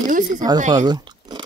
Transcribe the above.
Hadi xo.